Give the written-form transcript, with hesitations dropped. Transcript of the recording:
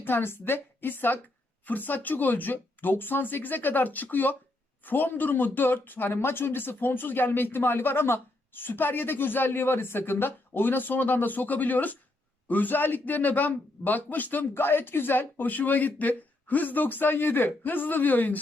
Tanesi de Isak, fırsatçı golcü, 98'e kadar çıkıyor. Form durumu 4. Hani maç öncesi formsuz gelme ihtimali var ama süper yedek özelliği var Isak'ın da. Oyuna sonradan da sokabiliyoruz. Özelliklerine ben bakmıştım. Gayet güzel. Hoşuma gitti. Hız 97. Hızlı bir oyuncu.